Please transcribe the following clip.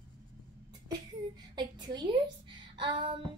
Like 2 years?